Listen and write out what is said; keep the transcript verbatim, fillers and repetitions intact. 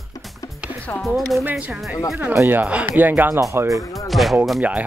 冇啊，冇咩上嚟。哎呀，一陣間落去，你好咁踩。